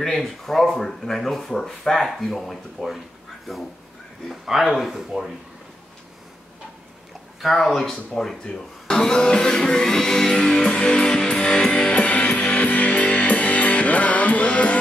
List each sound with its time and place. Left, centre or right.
0.0 s speech: centre
4.3 s speech: centre
7.4 s speech: centre
11.9 s music: left